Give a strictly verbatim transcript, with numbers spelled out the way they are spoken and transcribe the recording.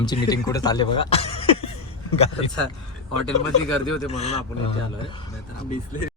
आमची मीटिंग कुठे चालली बघा. हॉटेलमध्ये गर्दी होते म्हणून आपण इथे आलोय, नाहीतर.